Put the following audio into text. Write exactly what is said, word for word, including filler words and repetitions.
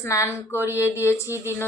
স্নান করিয়ে দিয়েছি দিন।